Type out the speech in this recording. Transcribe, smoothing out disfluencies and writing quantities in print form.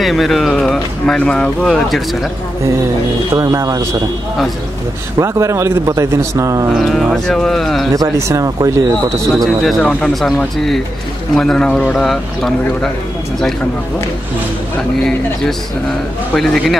मेरो माइलो मामाको जेठो छोरा। ए, तपाईँको मामाको छोरा। हजुर। उहाँको बारेमा अलिकति बताइदिनुहोस् न। अब नेपाली सिनेमा कहिलेबाट सुरु गर्नुभयो? 2058 सालमा चाहिँ महेन्द्रनगरबाट धनगढीबाट जागिर खानुभएको। अनि जस पहिलेदेखि नै।